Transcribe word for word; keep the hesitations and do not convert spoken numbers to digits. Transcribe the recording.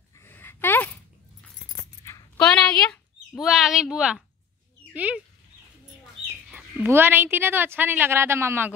है? कौन आ गया? बुआ आ गई, बुआ। हम्म, बुआ नहीं थी ना तो अच्छा नहीं लग रहा था मामा को।